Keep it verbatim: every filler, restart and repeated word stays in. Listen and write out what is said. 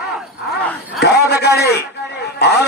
తర్వాత కానీ.